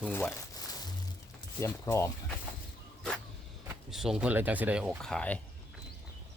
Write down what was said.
ถุงไว้ เตรียมพร้อม ส่งเพิ่นแล้วจั่งสิได้ออกขาย